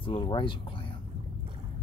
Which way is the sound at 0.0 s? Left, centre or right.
Left.